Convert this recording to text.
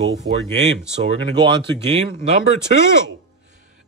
Go for game. So we're going to go on to game number 2.